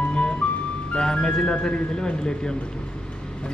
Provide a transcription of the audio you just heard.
Damage ഇല്ലാത്ത രീതിയിൽ ventilate ചെയ്യാൻ പറ്റും.